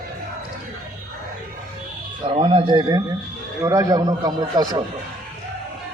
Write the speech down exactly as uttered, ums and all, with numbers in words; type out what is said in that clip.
सर्वांना जय भीम. युवराज अग्नू कांबळे, तासगाव.